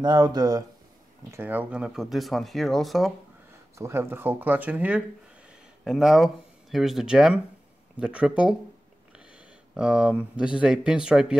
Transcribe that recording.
Now okay, I'm gonna put this one here also. So we'll have the whole clutch in here. And now here is the gem, the triple. This is a pinstripe.